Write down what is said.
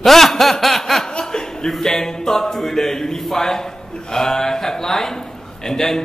You can talk to the Unifi helpline, and then